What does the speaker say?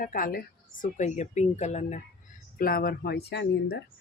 કાલે સુકાઈ ગયા. પિંક કલરના ફ્લાવર હોય છે આની અંદર.